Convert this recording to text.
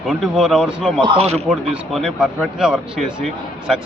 24 అవర్స్లో మొత్తం రిపోర్ట్ తీసుకొని పర్ఫెక్ట్గా వర్క్ చేసి సక్సెస్.